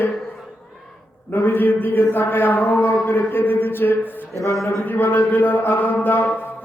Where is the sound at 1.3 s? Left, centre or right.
Left.